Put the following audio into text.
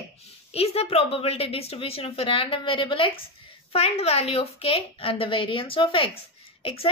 Is the probability distribution of a random variable x. Find the value of k and the variance of x. Xi.